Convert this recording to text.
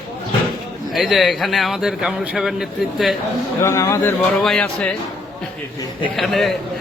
এই যে এখানে আমাদের কামরুল সাহেবের নেতৃত্বে এবং আমাদের বড় ভাই আছে এখানে।